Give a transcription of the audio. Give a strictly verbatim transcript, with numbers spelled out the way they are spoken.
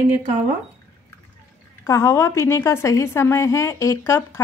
कहवा। कहवा पीने का सही समय है एक कप।